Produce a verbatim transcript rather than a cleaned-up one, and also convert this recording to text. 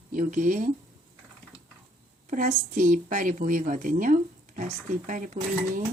여기 플라스틱 이빨이 보이거든요. 플라스틱 이빨이 보이니?